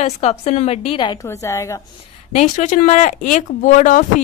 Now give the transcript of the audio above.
इसका option number D right हो जाएगा। नेक्स्ट क्वेश्चन हमारा, एक बोर्ड ऑफ